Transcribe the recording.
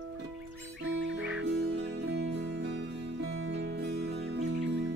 (no speech)